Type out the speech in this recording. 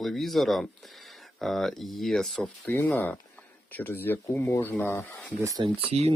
Телевізора є софтина, через яку можна дистанційно.